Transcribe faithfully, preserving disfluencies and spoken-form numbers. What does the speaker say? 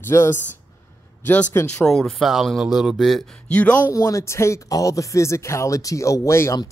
Just, just control the fouling a little bit. You don't want to take all the physicality away. I'm